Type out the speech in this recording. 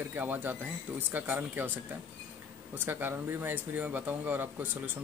करके आवाज़ आता है, तो इसका कारण क्या हो सकता है, उसका कारण भी मैं इस वीडियो में बताऊंगा और आपको सोल्यूशन।